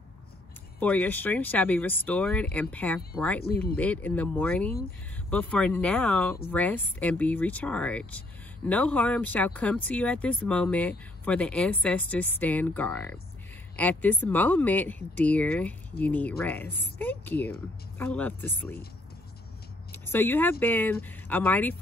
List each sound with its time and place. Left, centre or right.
0.7 s speech: centre
3.4 s speech: left
3.7 s speech: centre
19.9 s speech: centre